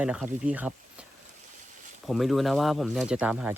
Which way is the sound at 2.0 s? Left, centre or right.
Centre.